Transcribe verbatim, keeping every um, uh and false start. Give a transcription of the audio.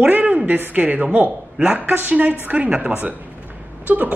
折れるんですけれども落下しない作りになってます。ちょっと。